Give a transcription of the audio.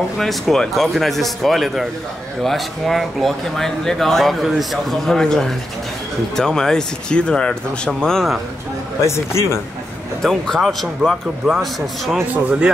Qual que nós escolhe? Qual que nós escolhe, Eduardo? Eu acho que uma Glock é mais legal, hein, meu? Qual que nós escolhe, Eduardo? Então, mas esse aqui, Eduardo, estamos chamando, ó. Olha esse aqui, mano. Até um Caution Block Blossom Swansons ali,